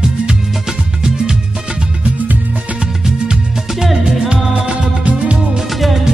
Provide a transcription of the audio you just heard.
चली आ तू चली।